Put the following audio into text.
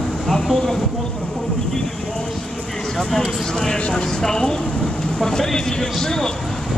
Автограф постер победитель на эту скалу. Покорите вершину.